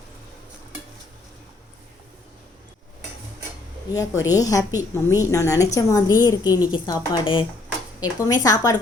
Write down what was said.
ரியாக்கு ஒரே happy, mummy நான் நினச்ச மாதிரியே இருக்குது இன்றைக்கி சாப்பாடு. எப்போவுமே சாப்பாடு.